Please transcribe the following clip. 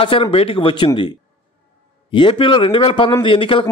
సమాచారం బయటికి వచ్చింది. ఏపీలో 2019 ఎన్నికలకు